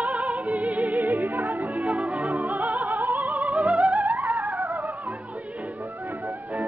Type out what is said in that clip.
Vita.